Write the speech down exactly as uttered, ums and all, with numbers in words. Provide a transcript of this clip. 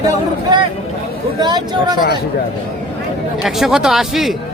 একশো কত? আশি।